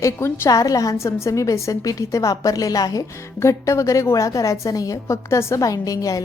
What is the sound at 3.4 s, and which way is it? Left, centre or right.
A woman's voice, left.